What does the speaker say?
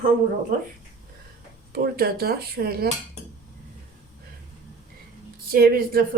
Hamur olur. Burada da şöyle cevizli.